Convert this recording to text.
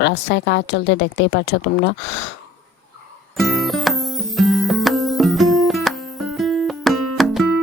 রাস্তায় কাজ চলতে দেখতেই পাচ্ছ তোমরা।